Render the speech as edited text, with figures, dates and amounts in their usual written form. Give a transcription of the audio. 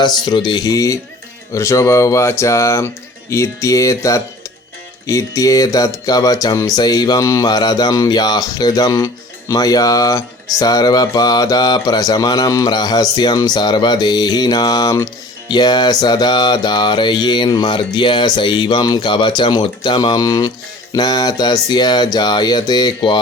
श्रुतिः। ऋषभ उवाच। इत्येतत् कवचं सैवं वरदं व्याहृतं मया सर्वपादाप्रशमनं रहस्यं सर्वदेहिनां य सदा धारयेन्मर्द्य सैवं कवचमुत्तमं न तस्य जायते।